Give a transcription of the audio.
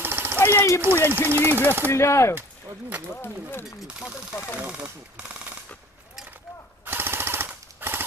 А я ебу, я ничего не вижу, я стреляю.